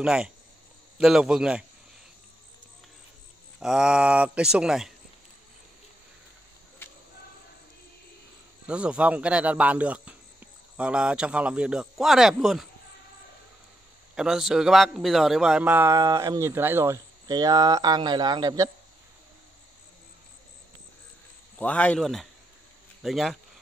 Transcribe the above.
Này, đây là vừng này, cây sung này, rất rổ phong. Cái này đặt bàn được hoặc là trong phòng làm việc được, quá đẹp luôn. Em nói thật sự các bác, bây giờ đấy mà em nhìn từ nãy rồi, cái ang này là ang đẹp nhất, quá hay luôn này. Đấy nhá.